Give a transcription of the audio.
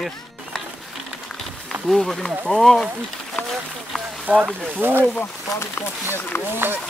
Chuva que não chove, falta de chuva, falta de consciência do homem.